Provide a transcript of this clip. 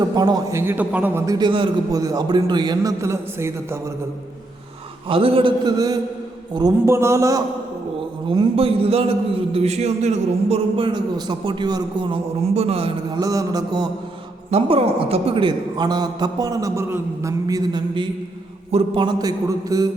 பணம் என்கிட்ட பணம் வந்துக்கிட்டே தான் இருக்க போகுது அப்படின்ற எண்ணத்தில் செய்த தவறுகள். அதுக்கடுத்தது ரொம்ப நாளாக ரொம்ப இதுதான் எனக்கு இந்த விஷயம் வந்து எனக்கு ரொம்ப ரொம்ப எனக்கு சப்போர்ட்டிவாக இருக்கும், ரொம்ப நான் எனக்கு நல்லதாக நடக்கும் நம்புகிறோம், அது தப்பு கிடையாது. ஆனால் தப்பான நபர்கள் நம் மீது நம்பி ஒரு பணத்தை கொடுத்து.